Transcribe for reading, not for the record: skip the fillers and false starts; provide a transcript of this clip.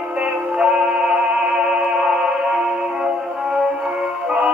Pensar.